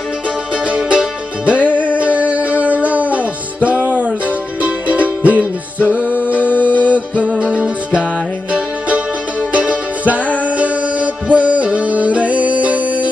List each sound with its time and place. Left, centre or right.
0.8 s music: right
7.5 s music: right
9.5 s music: right